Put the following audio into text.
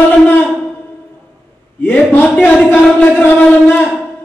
రావాలన్నా, ఏ పార్టీ అధికారంలోకి రావాలన్నా.